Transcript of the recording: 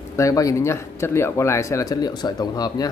Đây các bác nhìn thấy nhá, chất liệu con này sẽ là chất liệu sợi tổng hợp nhá.